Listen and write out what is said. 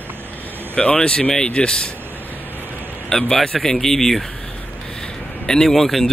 But honestly, mate, just advice I can give you, anyone can do.